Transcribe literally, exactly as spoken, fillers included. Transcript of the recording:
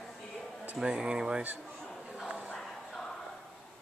To me, anyways.